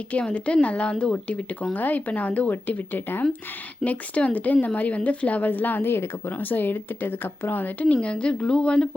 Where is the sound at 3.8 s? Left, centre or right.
Left.